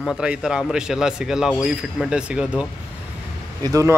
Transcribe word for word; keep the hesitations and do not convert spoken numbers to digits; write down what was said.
ನಮ್ಮ ಹತ್ರ ಈ ಥರ ಆಮ್ರೆಸ್ಟ್ ಎಲ್ಲ ಸಿಗಲ್ಲ, ವೈ ಫಿಟ್ಮೆಂಟೇ ಸಿಗೋದು. ಇದೂ.